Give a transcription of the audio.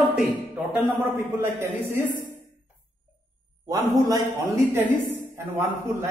T, total number of people like tennis is one who like only tennis and one who